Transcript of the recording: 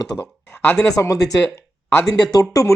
കൊടുത്തത്. അതിനെ സംബന്ധിച്ച് അതിന്റെ തൊട്ടു.